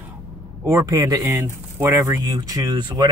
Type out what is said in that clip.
Or Panda Inn, whatever you choose.